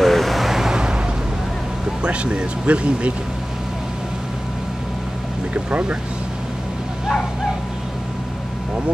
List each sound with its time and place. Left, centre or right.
0.0 s vehicle: centre
2.0 s speech: right
5.5 s speech: right